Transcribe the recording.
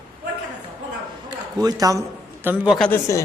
কই তামি বকা দিছে।